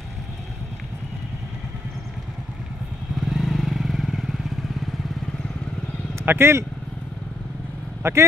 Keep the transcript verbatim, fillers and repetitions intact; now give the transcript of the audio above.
Akhil, Akhil.